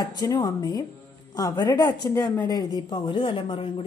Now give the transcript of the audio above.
അച്ഛനും അമ്മയും അവരുടെ അച്ഛന്റെ അമ്മയുടെ എഴുതിയപ്പോൾ ഒരു തലമുറയും കൂടി.